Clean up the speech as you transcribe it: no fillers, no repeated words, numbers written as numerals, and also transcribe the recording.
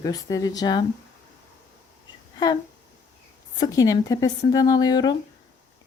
Göstereceğim. Hem sık iğnemi tepesinden alıyorum.